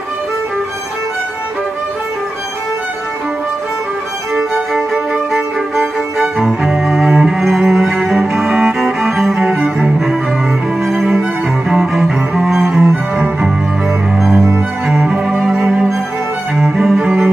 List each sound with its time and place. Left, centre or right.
4.4 s music: centre
8.5 s cello: centre
15.0 s music: centre
16.5 s cello: centre